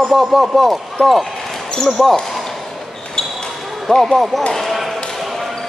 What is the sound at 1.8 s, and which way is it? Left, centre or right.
Speech, centre.